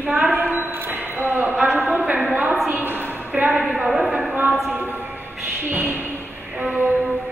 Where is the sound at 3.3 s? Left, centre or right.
Centre.